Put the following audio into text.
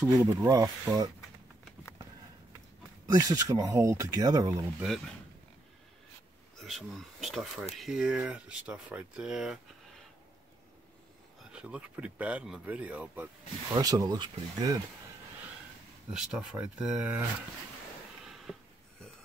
A little bit rough, but at least it's going to hold together a little bit. There's some stuff right here, there's stuff right there. Actually, it looks pretty bad in the video, but in person it looks pretty good. There's stuff right there.